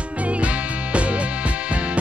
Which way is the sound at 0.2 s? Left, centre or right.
Right.